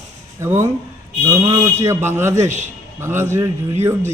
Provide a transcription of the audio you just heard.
এবং ধর্মনগর থেকে বাংলাদেশের জুড়ি অবধি।